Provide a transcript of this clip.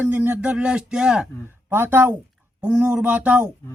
నిద్ర లేస్తే పోతావు, పుంగనూరు పోతావు.